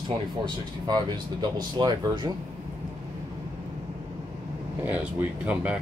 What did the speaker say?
2465 is the double slide version. As we come back